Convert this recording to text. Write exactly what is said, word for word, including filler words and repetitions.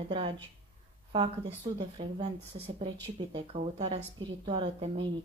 Dragi fac destul de frecvent să se precipite căutarea spirituală temeinică.